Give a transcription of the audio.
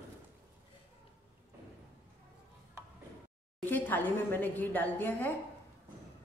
देखिए थाली में मैंने घी डाल दिया है।